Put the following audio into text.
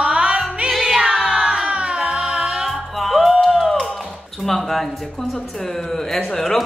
Million입니다. 와. 조만간 이제 콘서트에서 여러분.